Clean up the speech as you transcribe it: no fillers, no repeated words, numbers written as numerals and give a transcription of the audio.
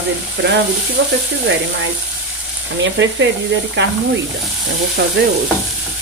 De frango, do que vocês quiserem, mas a minha preferida é de carne moída. Então eu vou fazer hoje.